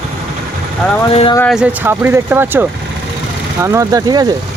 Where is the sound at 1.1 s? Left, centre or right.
Left.